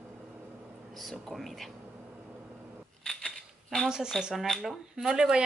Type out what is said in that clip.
Su comida. Vamos a sazonarlo. No le vayan